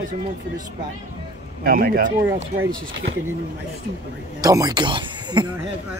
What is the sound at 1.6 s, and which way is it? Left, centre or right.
Speech, right.